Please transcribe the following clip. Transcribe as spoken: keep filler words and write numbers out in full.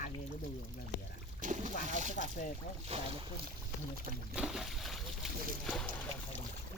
আগে এলে দৌড়। বাড়াও তো কাছে।